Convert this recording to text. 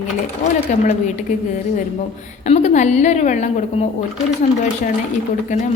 ഓലൊക്കെ നമ്മളെ വീട്ടിലേക്ക് കയറി വരുമ്പോൾ നമുക്ക് നല്ലൊരു വെള്ളം കൊടുക്കുമ്പോൾ ഓൽക്കൊരു സന്തോഷമാണ്. ഈ കൊടുക്കണ.